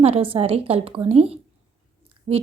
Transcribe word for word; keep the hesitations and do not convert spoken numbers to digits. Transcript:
మరోసారి కలుపుకొని.